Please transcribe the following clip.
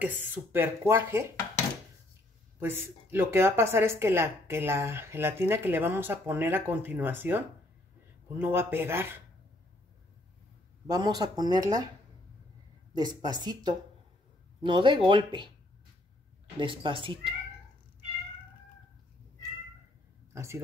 Que super cuaje, pues lo que va a pasar es que la gelatina que le vamos a poner a continuación, pues no va a pegar. Vamos a ponerla despacito, no de golpe, despacito. Así.